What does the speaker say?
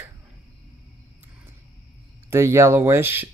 The yellowish.